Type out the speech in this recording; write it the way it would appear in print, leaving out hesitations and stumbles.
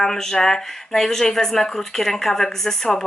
Że najwyżej wezmę krótki rękawek ze sobą.